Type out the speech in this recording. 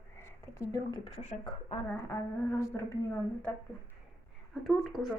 Taki drugi proszek, ale rozdrobniony taki. A tu odkurzacz.